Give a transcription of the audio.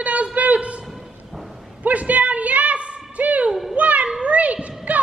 Those boots. Push down, yes. 2, 1, reach, go.